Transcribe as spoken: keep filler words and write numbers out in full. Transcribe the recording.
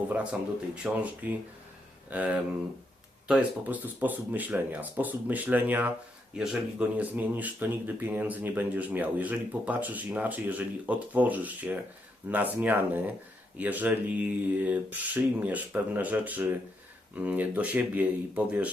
Wracam do tej książki. To jest po prostu sposób myślenia. Sposób myślenia, jeżeli go nie zmienisz, to nigdy pieniędzy nie będziesz miał. Jeżeli popatrzysz inaczej, jeżeli otworzysz się na zmiany, jeżeli przyjmiesz pewne rzeczy do siebie i powiesz,